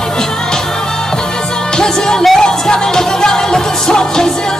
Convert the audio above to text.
Crazy, your love's got me looking so crazy.